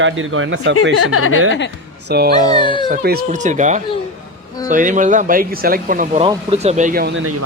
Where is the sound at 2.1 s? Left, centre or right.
Right.